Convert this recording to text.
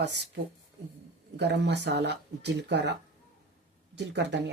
పసుపు, గరం మసాలా, జీలకర్ర ధనియాలు.